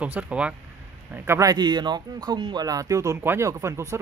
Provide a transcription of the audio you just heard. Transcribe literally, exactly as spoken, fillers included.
Công suất của bác. Đấy, cặp này thì nó cũng không gọi là tiêu tốn quá nhiều cái phần công suất.